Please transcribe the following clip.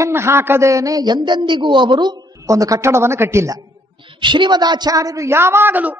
ಹಾಕದೇನೆ ಎಂದೆಂದಿಗೂ ಅವರು ಒಂದು ಕಟ್ಟಡವನ್ನು ಕಟ್ಟಿಲ್ಲ. ಶ್ರೀಮದಾಚಾರ್ಯರು ಯಾವಾಗಲೂ.